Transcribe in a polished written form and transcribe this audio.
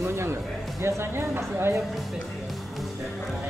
Menunya enggak? Biasanya nasi ayam sih spesial.